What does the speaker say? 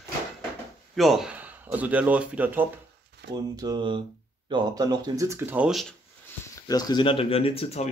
Ja, also der läuft wieder top. Und ja, habe dann noch den Sitz getauscht. Wer das gesehen hat, den Granitsitz habe